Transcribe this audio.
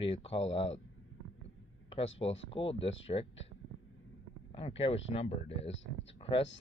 To call out Creswell School District. I don't care which number it is. It's Crest.